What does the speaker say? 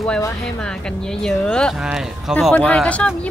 ด้วยว่าให้มากันเยอะ ใช่เขา ๆแต่คนไทย บอกว่า ก็ชอบญี่